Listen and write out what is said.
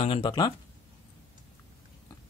பார்க்கலாம்.